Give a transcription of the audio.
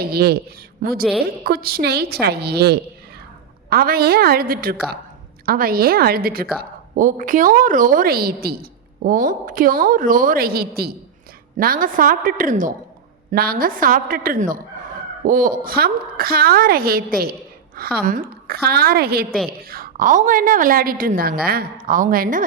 முஜே குச் நை சாயே. அவன் ஏன் அழுதுட்டுருக்கா? அவன் ஏன் அழுதுட்டுருக்கா? ஓ கியோ ரோ ரஹி தி. ஓ கியோ ரோ ரஹி தி. நாங்கள் சாப்பிட்டுட்டு இருந்தோம். நாங்கள் சாப்பிட்டுட்டு இருந்தோம். ஓ ஹம் கா ரஹே தே. ஹம் கா ரஹே தே. அவங்க என்ன விளையாடிட்டு இருந்தாங்க? அவங்க என்ன